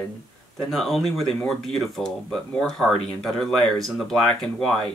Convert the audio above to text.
That not only were they more beautiful, but more hardy and better layers than the black and white.